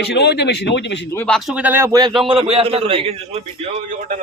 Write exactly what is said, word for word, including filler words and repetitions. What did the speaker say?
Machine, ওই যে machine, ওই যে মেশিন। তুমি বাক্স কি তাহলে বইয়া জঙ্গলে বইয়া আসলে তুমি। ভিডিও।